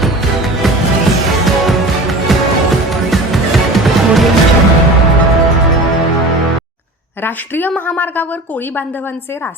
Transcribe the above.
राष्ट्रीय महामार्गावर कोळी बांधवांचे.